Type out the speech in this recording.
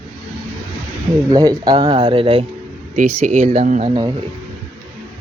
Lahi, are lay. TCL ang ano.